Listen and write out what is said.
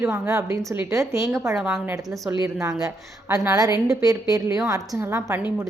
வாங்க அப்படின்னு சொல்லிட்டு தேங்காய் பழம் வாங்கின இடத்துல சொல்லியிருந்தாங்க. அதனால 2 பேர் பேர்லேயும் அர்ச்சனைலாம் பண்ணி.